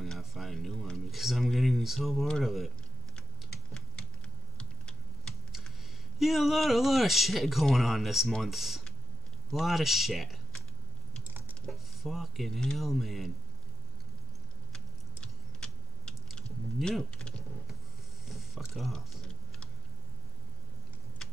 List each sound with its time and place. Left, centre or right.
0.0 s a sound: centre
1.1 s speech: centre
4.6 s typing: centre
6.1 s speech: centre
11.2 s a sound: right
11.6 s speech: centre
15.1 s a sound: centre
16.7 s speech: centre
17.1 s typing: centre
18.7 s speech: centre